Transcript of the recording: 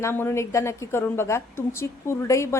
म्हणून एकदा नक्की करून बघा. तुमची कुरडई.